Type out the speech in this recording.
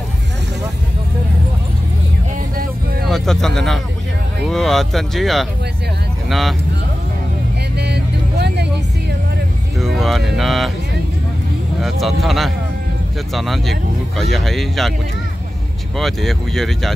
Tôi chân nó, của chân chứ à, nó từ này nó早他呢，这早上这股搞也还压过去，只不过这户有的家。